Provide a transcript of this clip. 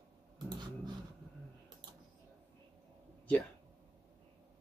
Yeah.